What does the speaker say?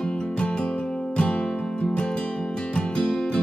(no speech)